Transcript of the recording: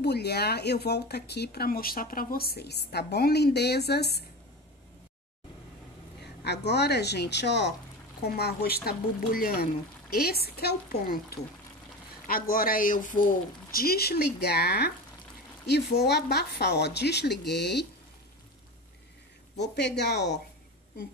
Borbulhar, eu volto aqui pra mostrar pra vocês, tá bom, lindezas? Agora, gente, ó, como o arroz tá borbulhando, esse que é o ponto. Agora, eu vou desligar e vou abafar, ó, desliguei. Vou pegar, ó, um